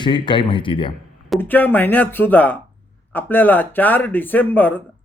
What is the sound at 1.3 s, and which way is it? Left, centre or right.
Speech, centre.